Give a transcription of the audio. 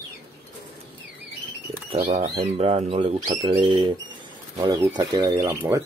Estas hembras no les gusta que las molesten.